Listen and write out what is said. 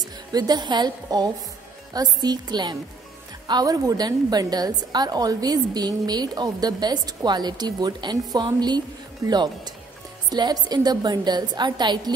With the help of a C-clamp. Our wooden bundles are always being made of the best quality wood and firmly locked. Slabs in the bundles are tightly